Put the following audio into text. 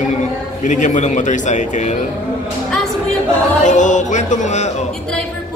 Binigyan mo ng motorcycle. Ah, si Kuya Boy. Oo, kwento mo nga. Oh. Yung driver po.